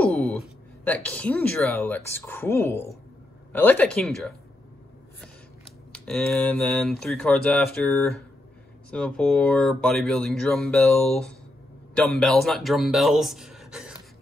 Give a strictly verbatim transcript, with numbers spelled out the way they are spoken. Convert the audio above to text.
Ooh, that Kingdra looks cool. I like that Kingdra. And then three cards after. Simipour, Bodybuilding Dumbbell, Dumbbells, not Drumbells.